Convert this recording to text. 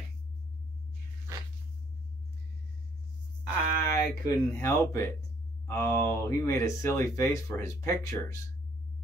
I couldn't help it. Oh, he made a silly face for his pictures.